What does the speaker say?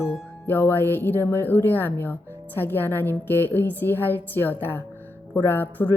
여호와의 이름을 의뢰하며 자기 하나님께 의지할지어다. 보라, 불을